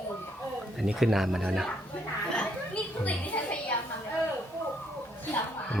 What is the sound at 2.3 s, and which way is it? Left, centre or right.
Chatter, centre.